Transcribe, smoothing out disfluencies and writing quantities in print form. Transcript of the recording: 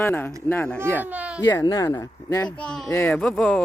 Nana, yeah, Nana, né? É, vovó.